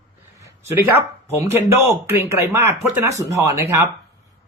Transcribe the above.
สวัสดีครับ ผมเคนโดเกรียงไกรมาศพจนสุนทรนะครับ